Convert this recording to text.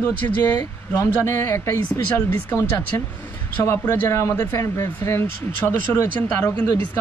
হচ্ছে যে রমজানে একটা স্পেশাল ডিসকাউন্ট চাচ্ছেন সব আপুরা, যারা আমাদের ফ্রেন্ড সদস্য রয়েছেন তারাও কিন্তু এই ডিসকাউন্ট।